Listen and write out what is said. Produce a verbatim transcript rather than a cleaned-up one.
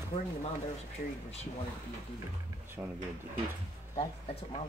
According to Mom, there was a period where she wanted to be a dude. She wanted to be a dude. That's, that's what Mom.